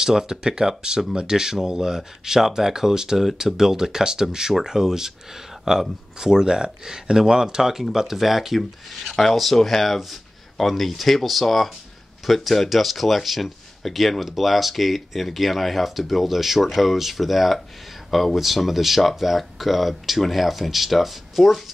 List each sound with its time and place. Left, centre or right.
0.0 s speech: centre